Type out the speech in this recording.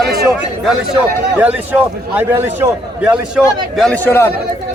4200, 4200, 4200, I 4200, 4200, 4200 run.